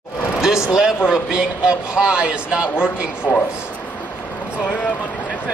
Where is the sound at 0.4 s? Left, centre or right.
Centre.